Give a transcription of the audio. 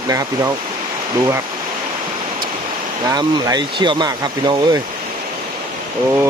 นะครับพี่น้อง ดูครับ น้ำไหลเชี่ยวมากครับพี่น้องเอ้ย โอ้